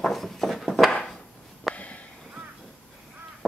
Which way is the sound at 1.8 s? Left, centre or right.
Left.